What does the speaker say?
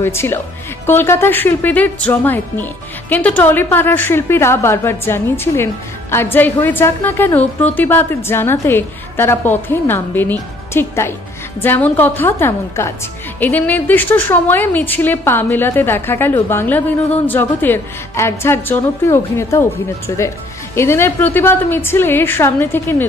হয়েছিল কলকাতার শিল্পীদের জমায়েত নিয়ে। কিন্তু টলিপাড়ার শিল্পীরা বারবার জানিয়েছিলেন, আর যাই হয়ে যাক না কেন প্রতিবাদ জানাতে তারা পথে নামবেনই। ঠিক তাই, যেমন কথা তেমন কাজ। এদিন নির্দিষ্ট সময়ে মিছিলে পা মেলাতে দেখা গেল বাংলা বিনোদন জগতের একঝাঁক জনপ্রিয় অভিনেতা অভিনেত্রীদের। এদিনের প্রতিবাদ মিছিলে সামনে থেকে।